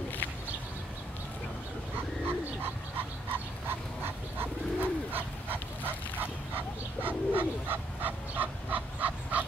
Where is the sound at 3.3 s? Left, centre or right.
Right.